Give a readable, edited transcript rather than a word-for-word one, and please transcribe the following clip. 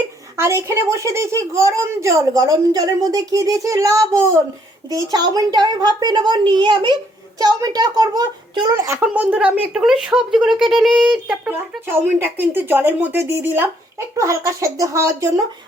আর এখানে বসে দিয়েছি গরম জল। গরম জলের মধ্যে কি দিয়েছি? লবণ দিয়ে চাউমিনটা আমি ভাপিয়ে নেবো, নিয়ে আমি চাউমিনটা করবো। চলুন এখন বন্ধুরা আমি একটুখানি সবজিগুলো কেটে নিই। চাউমিনটা কিন্তু জলের মধ্যে দিয়ে দিলাম একটু হালকা সেদ্ধ হওয়ার জন্য।